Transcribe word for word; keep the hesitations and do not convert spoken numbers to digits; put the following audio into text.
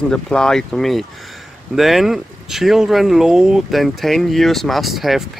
Apply to me. Then children lower than ten years must have.